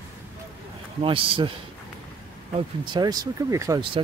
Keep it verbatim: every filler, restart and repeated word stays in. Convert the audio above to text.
Nice uh, open terrace. It could be a closed terrace.